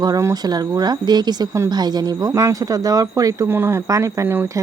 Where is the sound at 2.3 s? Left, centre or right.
Right.